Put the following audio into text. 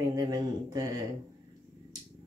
Them in the.